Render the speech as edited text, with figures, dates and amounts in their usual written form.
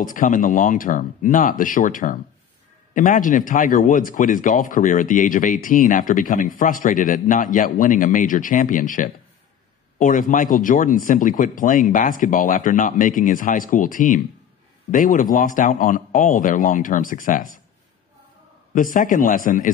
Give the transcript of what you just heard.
Come in the long term, not the short term. Imagine if Tiger Woods quit his golf career at the age of 18 after becoming frustrated at not yet winning a major championship. Or if Michael Jordan simply quit playing basketball after not making his high school team. They would have lost out on all their long-term success. The second lesson is